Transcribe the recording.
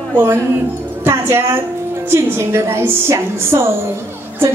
我们大家尽情的来享受。这个。